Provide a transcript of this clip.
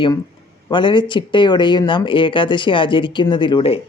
വളരെ ചിട്ടയോടെയും നാം ഏകാദശി ആചരിക്കുന്നതിലൂടെ.